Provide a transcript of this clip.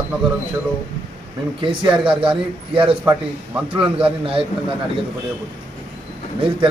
ఆత్మగౌరవం విషయంలో మేము కేసీఆర్ గారు కానీ టీఆర్ఎస్ పార్టీ మంత్రులను కానీ నాయకులను కానీ అడిగేది ఒకటే ఒకటి, మీరు.